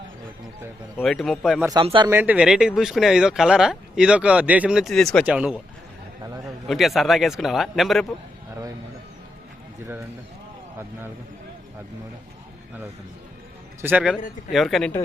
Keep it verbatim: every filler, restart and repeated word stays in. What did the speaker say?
ఒకటి ముప్పై. మరి సంసారం ఏంటి? వెరైటీ పూసుకునేవు. ఇదొక కలరా? ఇదొక దేశం నుంచి తీసుకొచ్చావు నువ్వు? ఉంటే సరదాగా వేసుకున్నావా? నెంబర్ రేపు. అరవై మూడు జీరో రెండు పద్నాలుగు పదమూడు నలభై తొమ్మిది. చూశారు కదా, ఎవరికైనా ఇంట్రెస్ట్.